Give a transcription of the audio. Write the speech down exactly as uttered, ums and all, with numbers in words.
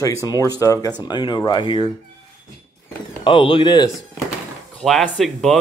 Show you some more stuff. Got some Uno right here. Oh, look at this. Classic bug.